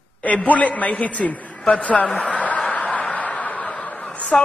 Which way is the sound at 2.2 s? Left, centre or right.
Left.